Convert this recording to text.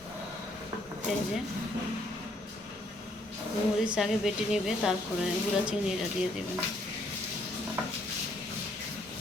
এই যে মরিচ আগে বেটে নেবে, তারপরে গুঁড়া চিংড়িটা দিয়ে দেবেন।